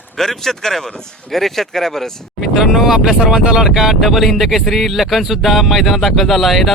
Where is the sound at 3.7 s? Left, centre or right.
Centre.